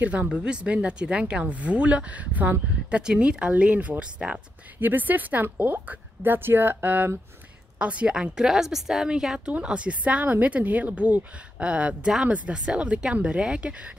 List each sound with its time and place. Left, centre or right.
0.0 s a woman's voice: centre
3.0 s a woman's voice: centre
4.7 s speech: right
7.8 s a woman's voice: centre